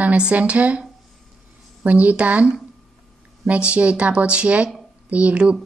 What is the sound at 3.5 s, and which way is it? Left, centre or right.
A woman's voice, right.